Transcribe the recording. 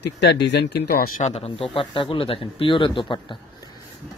প্রত্যেকটা ডিজাইন কিন্তু অসাধারণ। দোপাট্টাগুলো দেখেন, পিওরের দোপাট্টা।